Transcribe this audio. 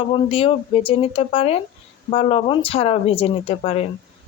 লবণ দিয়েও ভেজে নিতে পারেন বা লবণ ছাড়াও ভেজে নিতে পারেন।